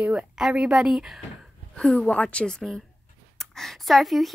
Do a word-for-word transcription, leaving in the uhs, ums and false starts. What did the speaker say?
Everybody who watches me. So if you